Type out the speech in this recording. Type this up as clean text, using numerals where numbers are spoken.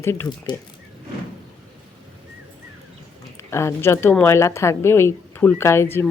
ঢুকবে। আর যত ময়লা থাকবে ওই ফুলকায় যে।